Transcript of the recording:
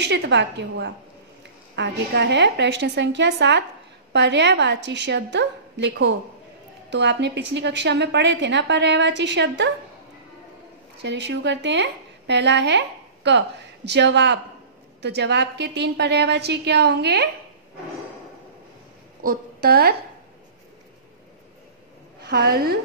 मिश्रित वाक्य हुआ। आगे का है प्रश्न संख्या 7, पर्यायवाची शब्द लिखो। तो आपने पिछली कक्षा में पढ़े थे ना पर्यायवाची शब्द। चलिए शुरू करते हैं। पहला है क, जवाब। तो जवाब के 3 पर्यायवाची क्या होंगे? उत्तर, हल।